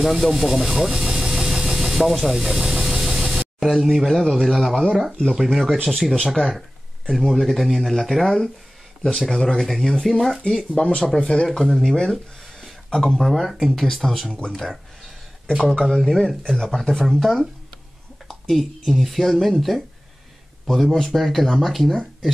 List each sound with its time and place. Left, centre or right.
0.0 s speech: centre
10.8 s speech: left
11.4 s speech: centre
20.6 s speech: centre